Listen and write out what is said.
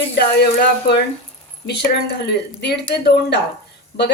डाव एवढं आपण मिश्रण घालूया, 1.5 ते 2 डाव. बघा.